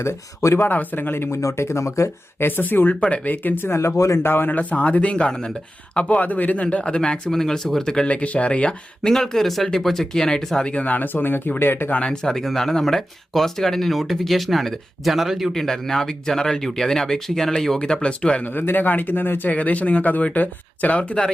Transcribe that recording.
ഒരുപാട് അവസരങ്ങൾ ഇനി മുന്നോട്ടേക്ക് നമുക്ക് SSC ഉൾപ്പെടെ വേക്കൻസി നല്ലപോലെ ഉണ്ടാവാനുള്ള സാധ്യതയും കാണുന്നുണ്ട്. അപ്പോൾ അത് വരുന്നുണ്ട്. അത് മാക്സിമം നിങ്ങൾ സുഹൃത്തുക്കളിലേക്ക് ഷെയർ ചെയ്യുക. നിങ്ങൾക്ക് റിസൾട്ട് ഇപ്പോൾ ചെക്ക് ചെയ്യാനായിട്ട് സാധിക്കുന്നതാണ്. സോ നിങ്ങൾക്ക് ഇവിടെയായിട്ട് കാണാൻ സാധിക്കുന്നതാണ്. നമ്മുടെ കോസ്റ്റ് ഗാർഡിന്റെ നോട്ടിഫിക്കേഷനാണിത്. ജനറൽ ഡ്യൂട്ടി ഉണ്ടായിരുന്നു, നാവിക് ജനറൽ ഡ്യൂട്ടി. അതിനെ അപേക്ഷിക്കാനുള്ള യോഗ്യത +2 ആയിരുന്നു. ഇതെന്തിനാ കാണിക്കുന്നതെന്ന് വെച്ചാൽ ഏകദേശം നിങ്ങൾക്ക് അതുമായിട്ട് ചിലവർക്ക് ഇത്.